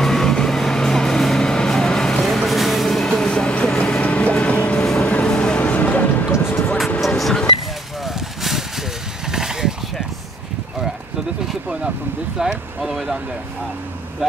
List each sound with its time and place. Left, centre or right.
0.0 s vehicle: centre; by 4.8 s left
5.2 s music: centre
5.6 s music: left
6.3 s music: left
7.2 s vehicle: centre
9.3 s a sound: centre
12.4 s vehicle: centre